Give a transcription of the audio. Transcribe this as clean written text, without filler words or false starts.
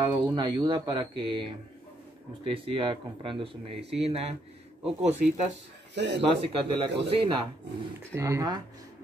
Dado una ayuda para que usted siga comprando su medicina o cositas básicas de la cocina. Sí. Ajá.